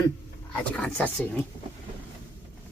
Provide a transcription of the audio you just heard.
아직 안 쌌어요.